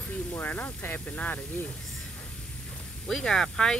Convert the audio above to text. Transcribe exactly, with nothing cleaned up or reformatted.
A few more and I'm tapping out of this. We got pike.